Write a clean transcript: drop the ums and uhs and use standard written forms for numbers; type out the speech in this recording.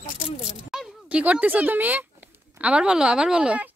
কি করতেছো তুমি? আবার বলো, আবার বলো।